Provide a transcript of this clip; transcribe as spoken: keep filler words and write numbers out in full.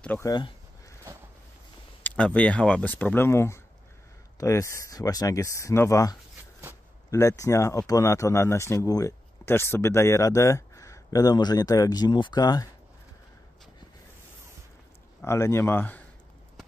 Trochę, a wyjechała bez problemu. To jest właśnie, jak jest nowa letnia opona, to na, na śniegu też sobie daje radę. Wiadomo, że nie tak jak zimówka, ale nie ma.